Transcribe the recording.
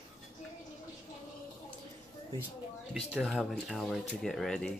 We still have an hour to get ready.